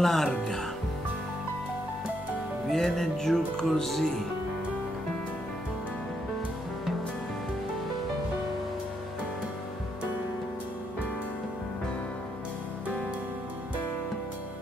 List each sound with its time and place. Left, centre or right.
0.0 s speech: centre
2.7 s speech: centre